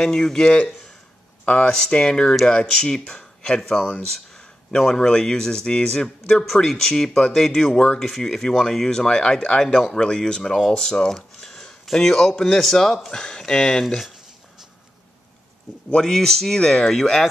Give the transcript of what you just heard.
And you get standard cheap headphones. No one really uses these. They're pretty cheap, but they do work if you want to use them. I don't really use them at all. So then you open this up, and what do you see there? You